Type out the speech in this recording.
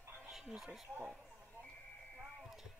Jesus, bro.